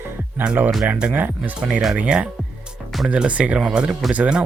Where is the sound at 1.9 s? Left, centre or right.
Right.